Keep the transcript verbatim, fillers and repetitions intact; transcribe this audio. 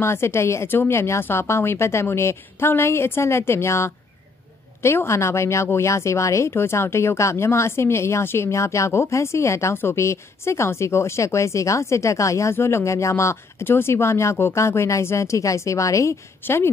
စစ်တပ်ရဲ့အကျိုးမြတ်များစွာပါဝင်ပတ်သက်မှုနဲ့ထောက်လှမ်းရေးအချက်လက်တစ်များတရုတ်အာဏာပိုင်များကိုရစေပါတယ်။ထို့ကြောင့်တရုတ်ကမြန်မာအဆင့်မြင့်အရာရှိအများပြားကိုဖမ်းဆီးရန်တောင်းဆိုပြီးစစ်ကောင်စီကိုအရှက်ကွဲစေကစစ်တပ်ကရာဇဝတ်လုပ်ငန်းများမှအကျိုးစီးပွားများကိုကာကွယ်နိုင်စွမ်းထိခိုက်စေပါတယ်။ရှမ်းပြည်